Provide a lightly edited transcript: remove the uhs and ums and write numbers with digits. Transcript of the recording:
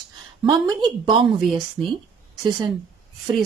Maar moenie bang wees nie, soos in vrees.